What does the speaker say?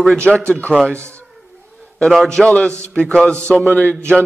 Rejected Christ and are jealous because so many Gentiles.